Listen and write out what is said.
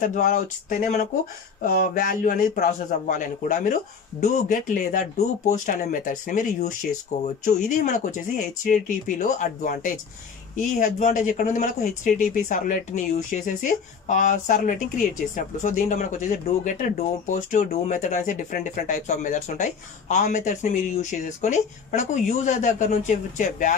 ద్వారా వస్తేనే మనకు వాల్యూ అనేది ప్రాసెస్ అవ్వాలి అని కూడా మీరు do get లేదా do post అనే మెథడ్స్ని మీరు యూజ్ చేసుకోవచ్చు. ఇది మనకు వచ్చేసి హెచ్టిటిపిలో అడ్వాంటేజ్. ఈ అడ్వాంటేజ్ ఎక్కడ ఉంది మనకు హెచ్టిటిపి సర్వ్లెట్ని యూజ్ చేసేసి సర్వ్లెట్ని క్రియేట్ చేసినప్పుడు. సో దీంట్లో మనకు వచ్చేసి do get, do post, do method అనేసి different different types of methods ఉంటాయి. ఆ మెథడ్స్ని మీరు యూజ్ చేసేసుకొని మనకు యూజర్ దగ్గర నుంచి వచ్చే వాల్యూ.